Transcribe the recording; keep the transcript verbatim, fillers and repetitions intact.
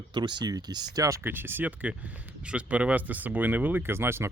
Трусів якісь стяжки чи сітки, щось перевезти з собою невелике, значно.